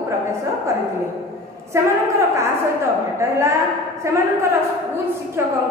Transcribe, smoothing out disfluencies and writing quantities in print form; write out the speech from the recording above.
ପ୍ରବେଶ କରିଥିଲେ। ସେମାନଙ୍କର କାହା ସହିତ ଭେଟ ହେଲା? ସେମାନଙ୍କର ସ୍କୁଲ ଶିକ୍ଷକ।